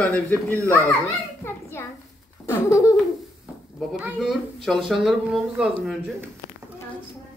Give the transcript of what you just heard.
Tane bize pil lazım. Ben takacağım. Baba bir dur. Çalışanları bulmamız lazım önce.